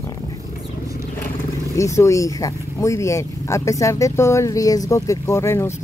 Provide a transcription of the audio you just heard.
Y su hija. Muy bien. A pesar de todo el riesgo que corren ustedes,